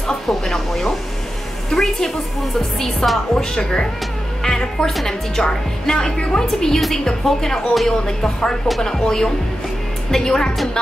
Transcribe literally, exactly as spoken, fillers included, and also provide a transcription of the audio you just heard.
Of coconut oil, three tablespoons of sea salt or sugar, and of course an empty jar. Now if you're going to be using the coconut oil, like the hard coconut oil, then you would have to melt.